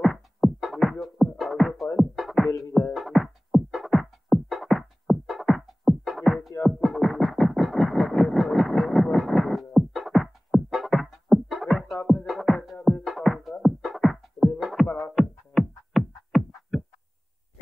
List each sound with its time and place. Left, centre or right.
0.0 s music: centre
14.9 s music: left
15.1 s music: centre